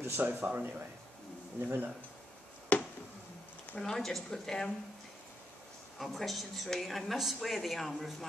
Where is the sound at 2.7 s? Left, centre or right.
Left.